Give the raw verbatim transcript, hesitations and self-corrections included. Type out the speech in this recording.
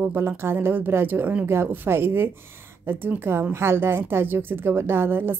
Ballan qaadin labada baraajo cunugaaga u faa'iiday adduunka. Maxaa la dhahaa, intaa joogtid gabadhaada la.